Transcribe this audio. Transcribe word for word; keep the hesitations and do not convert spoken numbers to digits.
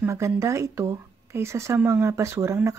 Maganda ito kaysa sa mga basurang